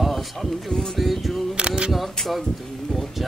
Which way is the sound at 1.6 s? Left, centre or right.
Right.